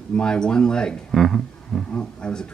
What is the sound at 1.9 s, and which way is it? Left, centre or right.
Speech, left.